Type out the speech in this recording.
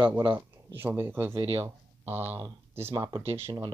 What up? Just want to make a quick video. This is my prediction on